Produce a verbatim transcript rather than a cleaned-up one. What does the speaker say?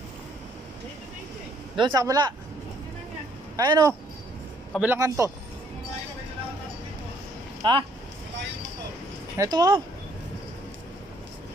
Doon sa kabila. Ayan o. Kabilang kanto. Ha? Ito oh.